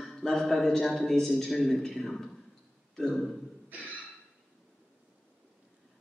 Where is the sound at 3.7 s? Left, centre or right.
Right.